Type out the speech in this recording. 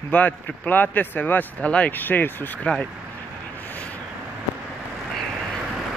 But pretplatite se, bacite like, share, subscribe.